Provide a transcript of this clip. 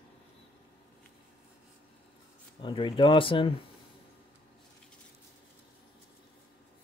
Andre Dawson.